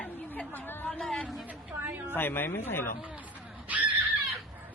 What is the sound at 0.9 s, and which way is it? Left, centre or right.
Speech, centre.